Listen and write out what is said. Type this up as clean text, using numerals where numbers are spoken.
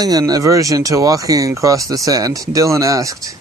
An aversion to walking across the sand, Dylan asked.